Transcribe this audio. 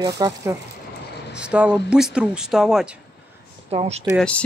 Я как-то стала быстро уставать, потому что я